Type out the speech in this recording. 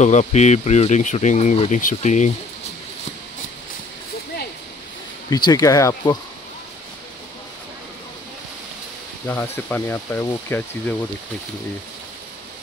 Photography, pre wedding shooting, wedding shooting. पीछे क्या है आपको, जहाँ से पानी आता है वो क्या चीज़ है वो देखने के लिए।